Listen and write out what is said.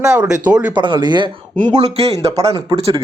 அவருடைய தோல்வி படங்கள்லேயே உங்களுக்கு இந்த படம் எனக்கு பிடிச்சிருக்கு.